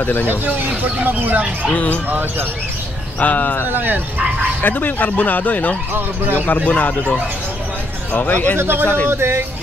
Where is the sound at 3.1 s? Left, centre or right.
Left.